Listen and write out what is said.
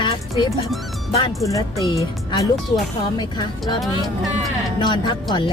ทริปบ้านคุณรตีลูกทัวร์พร้อมไหมคะ รอบนี้ นอนพักผ่อน